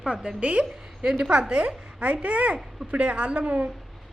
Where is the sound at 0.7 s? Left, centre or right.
Right.